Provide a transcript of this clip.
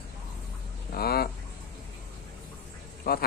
Đó. Có.